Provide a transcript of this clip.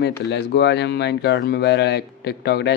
में। तो let's go, आज हम माइनक्राफ्ट में वायरल टिकटॉक।